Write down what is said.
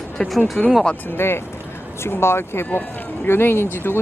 대충 들은 것 같은데 지금 막 이렇게 뭐 연예인인지 누구.